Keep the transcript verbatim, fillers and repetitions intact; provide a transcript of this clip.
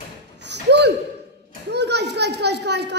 No! No, guys, guys, guys, guys, guys.